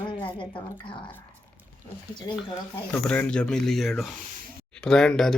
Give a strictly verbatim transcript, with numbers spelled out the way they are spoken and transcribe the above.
લાગે તમારે ખાવાનું. ખીચડી થોડો ખાઈ. તો ફ્રેન્ડ, જમી લઈએ હેડો. ફ્રેન્ડ, આજે.